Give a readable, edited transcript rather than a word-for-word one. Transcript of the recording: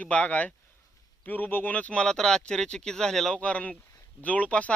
बाग आहे. पेरू बघूनच मला तर आश्चर्यचकित झालेला हो, कारण जवळपास.